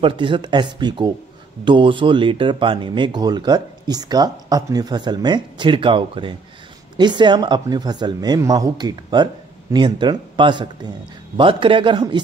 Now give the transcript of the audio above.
20% SP को 200 litre पानी में घोलकर इसका अपनी फसल में छिड़काव करें। इससे हम अपनी फसल में माहू कीट पर नियंत्रण पा सकते हैं। बात करें अगर हम इस